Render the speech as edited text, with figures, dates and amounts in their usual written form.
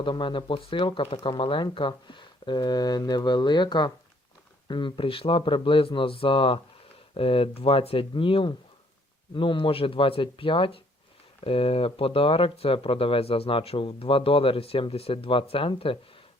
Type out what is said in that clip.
До мене посилка така маленька, невелика. Прийшла приблизно за 20 днів, ну, може, 25. Подарок, це продавець зазначив, 2 долари 72 центи.